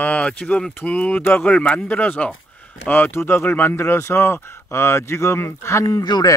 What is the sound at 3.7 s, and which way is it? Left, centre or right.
Speech, left.